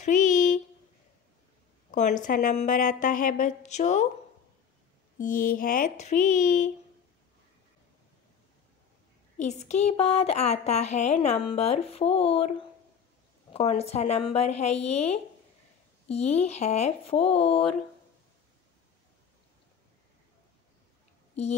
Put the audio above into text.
3। कौन सा नंबर आता है बच्चों? ये है 3। इसके बाद आता है नंबर 4। कौन सा नंबर है ये? ये है 4। ये।